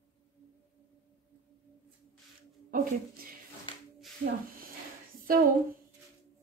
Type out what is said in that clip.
Okay, yeah, so.